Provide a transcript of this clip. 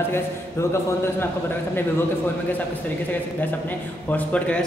Guys Vivo का phone तो इसमें आपको पता है अपने वीवो के फ़ोन में गाइस आप किस तरीके से गाइस अपने हॉटस्पॉट गाइस।